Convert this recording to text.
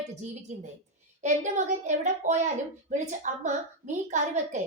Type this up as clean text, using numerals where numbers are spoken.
ജീവിക്കുന്നേ. എന്റെ മകൻ എവിടെ പോയാലും വിളിച്ച് അമ്മ മീൻ കറി വെക്കേ.